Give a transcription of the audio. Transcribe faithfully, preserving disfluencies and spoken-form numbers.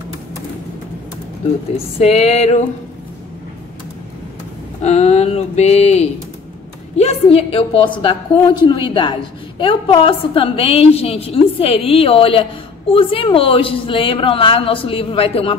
Do terceiro ano B. E assim eu posso dar continuidade. Eu posso também, gente, inserir, olha, os emojis. Lembram lá, no nosso livro vai ter uma